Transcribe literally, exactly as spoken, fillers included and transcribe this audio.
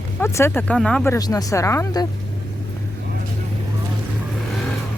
Оце така набережна Саранди.